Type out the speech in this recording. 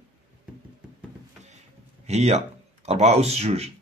هي 4 أس 2.